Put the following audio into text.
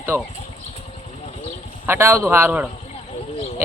તો હટાવ તું, હારું હેડો.